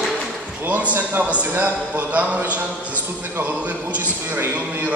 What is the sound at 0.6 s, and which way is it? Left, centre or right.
A man's voice, right.